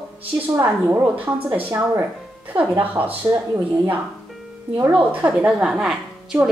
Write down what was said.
吸收了牛肉汤汁的香味儿，特别的好吃又营养。牛肉特别的软烂，就。